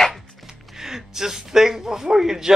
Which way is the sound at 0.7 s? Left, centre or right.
Centre.